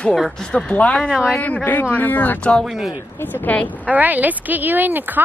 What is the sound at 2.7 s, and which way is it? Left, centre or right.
Speech, centre.